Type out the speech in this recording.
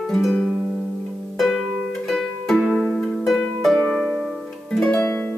(no speech)